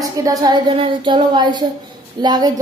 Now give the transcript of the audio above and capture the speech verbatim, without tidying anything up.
کداں سارے جنے؟ تے چلو گائز، لے کے۔